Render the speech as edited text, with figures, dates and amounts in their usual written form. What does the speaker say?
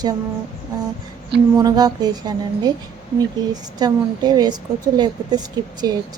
మునగాకు వేసానండి. మీకు ఇష్టం ఉంటే వేసుకోవచ్చు, లేకపోతే స్కిప్ చేయొచ్చు.